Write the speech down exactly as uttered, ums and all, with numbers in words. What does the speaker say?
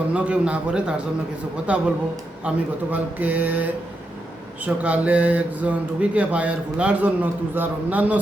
অন্য কেউ না করে তার জন্য কিছু কথা বলবো। আমি গতকালকে সকালে একজন রুগীকে পায়ের ফুলার জন্য তুজার অন্যান্য।